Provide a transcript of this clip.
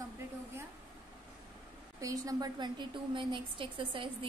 Complete हो गया। Page number 22 में नेक्स्ट एक्सरसाइज दी।